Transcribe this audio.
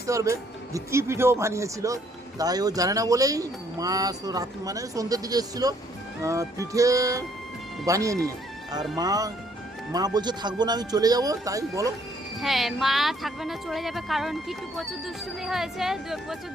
পারবে যে কী পিঠে ও বানিয়েছিল। তাই ও জানে না বলেই মা রাত মানে সন্ধ্যের দিকে এসেছিলো পিঠে বানিয়ে নিয়ে। আর মা মা বলছে থাকবো না, আমি চলে যাব, তাই বলো। হ্যাঁ, মা থাকবে না, চলে যাবে, কারণ কিট্টু প্রচুর দুষ্টুমি হয়েছে, প্রচুর।